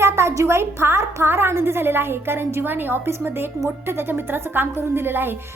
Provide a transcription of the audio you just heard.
आता जीवाई फार फार आनंदी झालेला आहे, कारण जीवाने ऑफिसमध्ये एक मोठं त्याच्या मित्राचं काम करून दिलेलं आहे.